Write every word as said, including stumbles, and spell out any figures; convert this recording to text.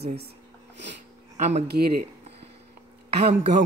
I'ma get it. I'm gonna.